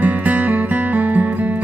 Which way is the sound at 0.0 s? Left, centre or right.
Right.